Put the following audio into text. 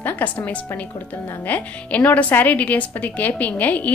தான் கஸ்டமைஸ் பண்ணி கொடுத்துருந்தாங்க. என்னோட சாரீ டீட்டெயில்ஸ் பற்றி கேட்பீங்க.